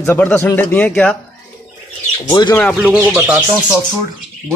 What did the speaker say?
ज़बरदस्त अंडे दिए क्या, वही जो मैं आप लोगों को बताता हूँ सॉफ्ट फूड।